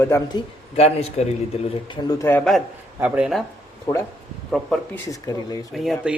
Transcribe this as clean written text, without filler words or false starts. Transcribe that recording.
બદામથી garnish કરી લીધેલું છે. ઠંડુ થયા બાદ આપણે એના થોડા પ્રોપર પીસીસ કરી લઈશું. અહીંયા.